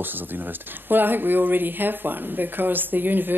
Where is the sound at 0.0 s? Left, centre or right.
Right.